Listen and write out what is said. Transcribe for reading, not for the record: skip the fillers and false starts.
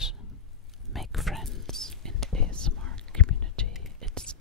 Make friends in the ASMR community. It's